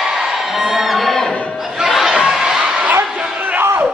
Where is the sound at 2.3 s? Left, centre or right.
Centre.